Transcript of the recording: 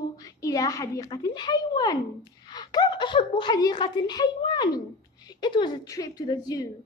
إلى حديقة الحيوان. كم أحب حديقة الحيوان. It was a trip to the zoo.